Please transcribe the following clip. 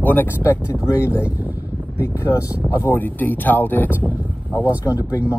Unexpected really, because I've already detailed it. I was going to bring